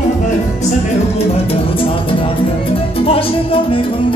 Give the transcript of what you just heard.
Să beau cu măgăruța dragă. Așa, Doamne,